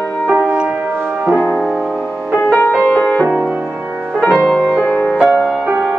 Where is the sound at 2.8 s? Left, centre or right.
Left.